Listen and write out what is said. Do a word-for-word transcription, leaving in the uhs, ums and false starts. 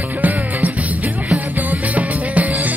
Curls. He'll have your little head.